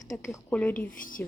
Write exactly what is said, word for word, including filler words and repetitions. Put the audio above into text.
Таких кольорів всі.